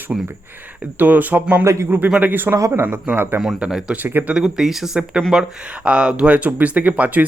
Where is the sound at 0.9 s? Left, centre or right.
Right.